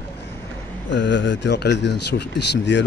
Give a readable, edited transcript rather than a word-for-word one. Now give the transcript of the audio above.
دي واقيلا نشوف الاسم ديالو.